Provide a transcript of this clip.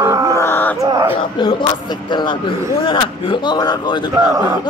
Murat! Lan siktir lan! O ne lan? Amına koyduk lan!